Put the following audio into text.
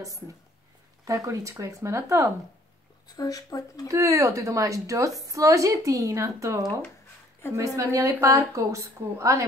Jasný. Tak, Olíčko, jak jsme na tom? Co špatně. Ty jo, ty to máš dost složitý na to. My jsme měli pár kousků a ne.